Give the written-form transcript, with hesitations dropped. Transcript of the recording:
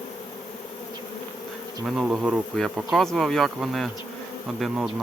Минулого року я показував, як вони один одного.